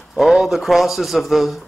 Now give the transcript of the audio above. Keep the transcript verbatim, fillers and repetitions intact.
Oh, the crosses of the